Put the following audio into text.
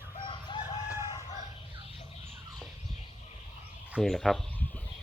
นี่แหละครับ